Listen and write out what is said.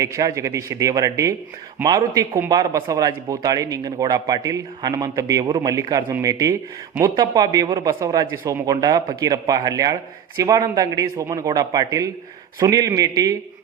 ಅಧ್ಯಕ್ಷ ಜಗದೀಶ್ ದೇವರಡ್ಡಿ, ಮಾರುತಿ ಕುಂಬಾರ್, ಬಸವರಾಜ್ ಭೂತಾಳಿ, ನಿಂಗನಗೌಡ ಪಾಟೀಲ್, ಹನುಮಂತ ಬೇವೂರ್, ಮಲ್ಲಿಕಾರ್ಜುನ್ ಮೇಟಿ, ಮುತ್ತಪ್ಪ ಬೇವೂರ್, ಬಸವರಾಜ್ ಸೋಮಗೊಂಡ, ಫಕೀರಪ್ಪ ಹಲ್ಯಾಳ್, ಶಿವಾನಂದ ಅಂಗಡಿ, ಸೋಮನಗೌಡ ಪಾಟೀಲ್, ಸುನೀಲ್ ಮೇಟಿ,